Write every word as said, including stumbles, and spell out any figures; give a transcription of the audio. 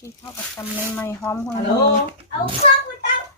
ที่เขาก็ตำใหม่ๆหอมหวย เอาข้าวไปตั้ง